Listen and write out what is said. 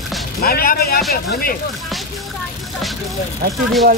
Ma'am यहाँ पे, यहाँ पे भूमि। Happy Diwali.